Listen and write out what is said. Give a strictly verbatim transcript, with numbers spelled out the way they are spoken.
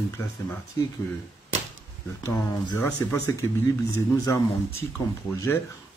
Une place des Martyrs que le temps verra. C'est pas ce que Billy Bizé nous a menti comme projet.